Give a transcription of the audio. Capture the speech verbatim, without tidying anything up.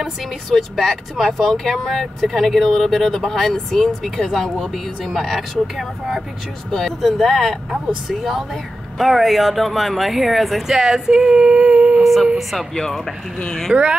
Gonna see me switch back to my phone camera to kind of get a little bit of the behind the scenes because I will be using my actual camera for our pictures. But other than that, I will see y'all there. All right, y'all, don't mind my hair as I Jazzy. What's up, what's up, y'all? Back again. Right.